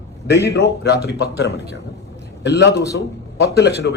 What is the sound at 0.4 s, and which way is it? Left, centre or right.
A man's voice, left.